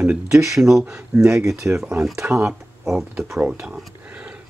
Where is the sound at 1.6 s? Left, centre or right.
Right.